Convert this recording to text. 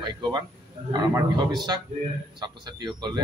ভাগ্যৱান আৰু আমাৰ দৃঢ় বিশ্বাস ছাত্ৰ ছাত্ৰীসকলে।